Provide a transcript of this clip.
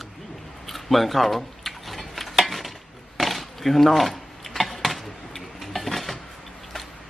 เหมือนเขา กินข้างนอก